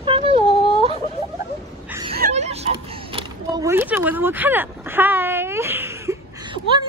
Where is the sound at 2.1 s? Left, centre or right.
Right.